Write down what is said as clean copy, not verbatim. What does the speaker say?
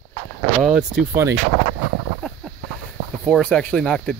Oh, it's too funny. The force actually knocked it